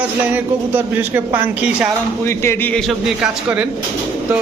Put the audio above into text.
লাইনের কবুতর, বিশেষ করে পাঙ্খি, সাহারানপুরি, টেডি এইসব নিয়ে কাজ করেন। তো।